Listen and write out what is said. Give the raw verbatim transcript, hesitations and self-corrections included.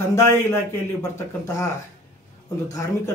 ಕಂದಾಯ ಇಲಾಖೆಯಲ್ಲಿ ಬರ್ತಕ್ಕಂತಹ ಒಂದು ಧಾರ್ಮಿಕ.